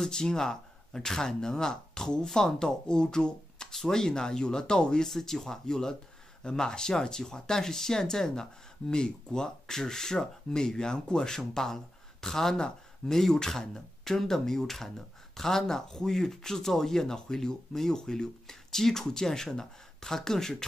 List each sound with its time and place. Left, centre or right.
0.1 s speech: centre
5.0 s speech: centre